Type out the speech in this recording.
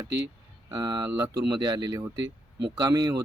लातूरमध्ये आलेले होते, मुक्कामी होते.